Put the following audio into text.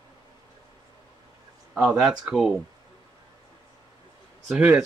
Oh, that's cool. So who?